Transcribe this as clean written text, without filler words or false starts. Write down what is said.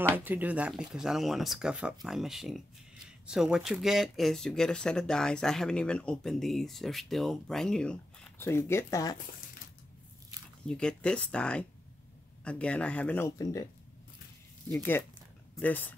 Like to do that because I don't want to scuff up my machine. So what you get is you get a set of dies. I haven't even opened these. They're still brand new. So you get that. You get this die. Again, I haven't opened it. You get this.